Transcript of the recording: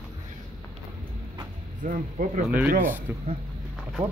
Znam, popravka krova. Ne vidi se tu. A.